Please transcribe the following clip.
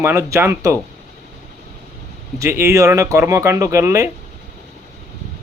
মানুষ জানতো যে এই ধরনের কর্মকাণ্ড করলে।